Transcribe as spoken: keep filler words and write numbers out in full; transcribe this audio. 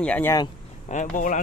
Nhẹ nhàng, vô lăng.